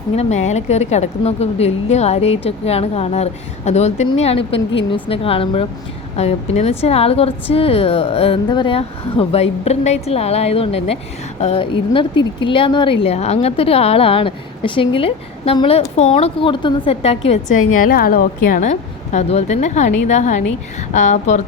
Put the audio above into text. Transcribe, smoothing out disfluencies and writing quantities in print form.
ഇങ്ങനെ മേലെ കയറി കിടക്കുന്നതൊക്കെ വലിയ കാര്യമായിട്ടൊക്കെയാണ് കാണാറ്. അതുപോലെ തന്നെയാണ് ഇപ്പം എനിക്ക് ഇന്നൂസിനെ കാണുമ്പോഴും. പിന്നെയെന്ന് വെച്ചാൽ ആൾ കുറച്ച് എന്താ പറയുക, വൈബ്രന്റ് ആയിട്ടുള്ള ആളായതുകൊണ്ട് തന്നെ ഇരുന്നിടത്ത് ഇരിക്കില്ല എന്ന് പറയില്ല, അങ്ങനത്തെ ഒരു ആളാണ്. പക്ഷേങ്കിൽ നമ്മൾ ഫോണൊക്കെ കൊടുത്തൊന്ന് സെറ്റാക്കി വെച്ച് കഴിഞ്ഞാൽ ആൾ ഓക്കെയാണ്. അതുപോലെ തന്നെ ഹണി, ഇതാ ഹണി. പുറത്ത്.